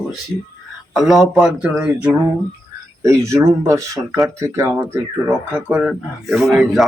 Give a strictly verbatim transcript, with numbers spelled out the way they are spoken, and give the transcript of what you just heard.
করছি। আল্লাহ পাক যেন এই জুলুম, এই জুলুমবাজ সরকার থেকে আমাদেরকে রক্ষা করেন এবং এই।